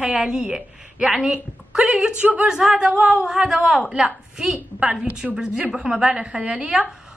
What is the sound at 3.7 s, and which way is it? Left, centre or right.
A woman's voice, right.